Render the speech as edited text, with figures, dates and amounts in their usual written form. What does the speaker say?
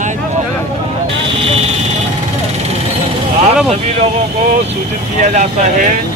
आप सभी लोगों को सूचित किया जाता है।